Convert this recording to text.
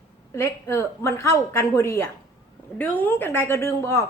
เล็ก มันเข้ากันพอดีอะ ดึงจังใดก็ดึงบ่ออก